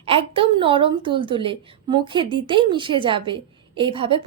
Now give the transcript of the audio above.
একদম নরম তুলতুলে, মুখে দিতেই মিশে যাবে। এইভাবে।